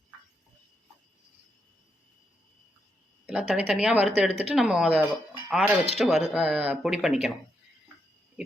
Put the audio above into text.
எல்லாம் தனித்தனியாக வறுத்து எடுத்துகிட்டு நம்ம அதை ஆற வச்சுட்டு பொடி பண்ணிக்கணும்.